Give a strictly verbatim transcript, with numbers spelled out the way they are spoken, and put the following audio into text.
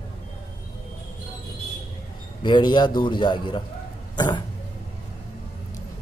भेड़िया दूर जा गिरा।